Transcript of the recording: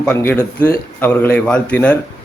பங்கெடுத்து அவர்களை வாழ்த்தினர்.